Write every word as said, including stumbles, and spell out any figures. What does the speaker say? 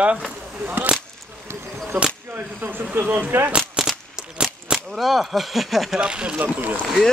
To przypiąłeś tą szybko złączkę? Dobra. Klapkę wlatuje.